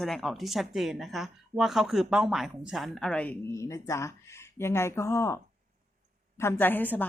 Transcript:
สดงออกที่ชัดเจนนะคะ ว่าเขาคือเป้าหมายของฉันอะไรอย่างนี้นะจ๊ะ ยังไงก็ ทำใจให้สบาย